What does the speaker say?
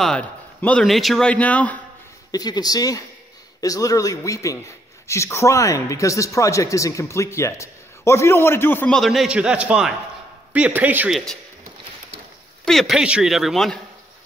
Mother Nature right now, if you can see, is literally weeping. She's crying because this project isn't complete yet. Or if you don't want to do it for Mother Nature, that's fine. Be a patriot. Be a patriot, everyone.